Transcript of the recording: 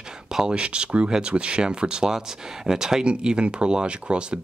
polished screw heads with chamfered slots, and a tight and even perlage across the